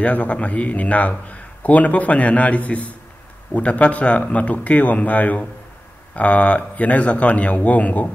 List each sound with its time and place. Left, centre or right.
0.0 s a man's voice: left